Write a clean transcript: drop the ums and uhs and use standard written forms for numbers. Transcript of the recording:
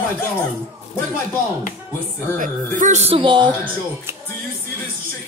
My bone. Where's my bone? Listen. First of all, joke. Do you see this chicken?